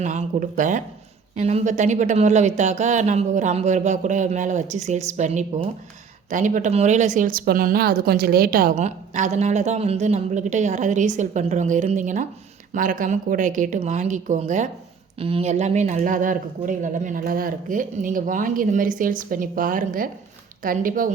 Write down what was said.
நான் கொடுப்பேன். நம்ம தனிப்பட்ட முறையில் விற்றாக்கா நம்ம ஒரு 50 ரூபா கூட மேலே வச்சு சேல்ஸ் பண்ணிப்போம். தனிப்பட்ட முறையில் சேல்ஸ் பண்ணோன்னா அது கொஞ்சம் லேட் ஆகும். அதனால தான் வந்து நம்மளுக்கிட்ட யாராவது ரீசேல் பண்ணுறவங்க இருந்தீங்கன்னா மறக்காமல் கூடையை கேட்டு வாங்கிக்கோங்க. எல்லாமே நல்லா தான் இருக்குது, கூடைகள் எல்லாமே நல்லா தான் இருக்குது. நீங்கள் வாங்கி இந்த மாதிரி சேல்ஸ் பண்ணி பாருங்கள், கண்டிப்பாக.